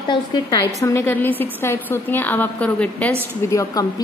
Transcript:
उसके टाइप्स हमने कर ली, 6 टाइप्स होती हैं। अब आप करोगे test with your complete.